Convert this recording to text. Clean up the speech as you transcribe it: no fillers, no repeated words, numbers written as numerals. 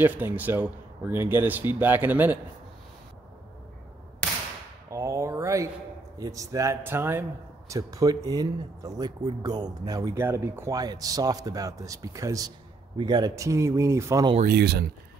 Shifting, so we're gonna get his feedback in a minute. All right, it's that time to put in the liquid gold. Now we gotta be quiet, soft about this because we got a teeny weeny funnel we're using.